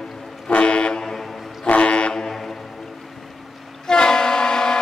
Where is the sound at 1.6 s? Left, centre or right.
Left.